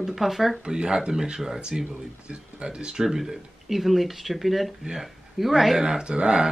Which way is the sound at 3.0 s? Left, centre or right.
Centre.